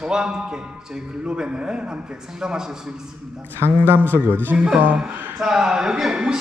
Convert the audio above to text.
저와 함께 저희 글로밴을 함께 상담하실 수 있습니다. 상담석이 어디십니까? 자, 여기.